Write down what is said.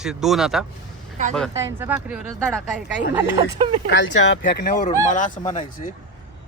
दोन आता. काजल ताईंचा भाकरीवरच धडा काय काही. आणि कालच्या फेकण्यावरून मला असं म्हणायचे.